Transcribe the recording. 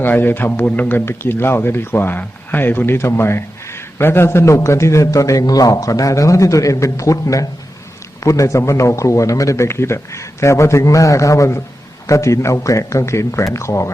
ไงจะทำบุญเอาเงินไปกินเหล้าจะดีกว่า ให้พวกนี้ทำไม แล้วก็สนุกกันที่ตนเองหลอกเขาได้ทั้งที่ตนเองเป็นพุทธนะ พุทธในสัมมโนครัวนะไม่ได้ไปคิดอ่ะแต่พอถึงหน้าเขามันกฐินเอาแกะกางเขนแขวนคอ